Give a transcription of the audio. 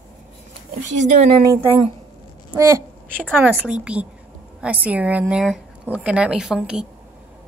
If she's doing anything. She kind of sleepy. I see her in there looking at me funky.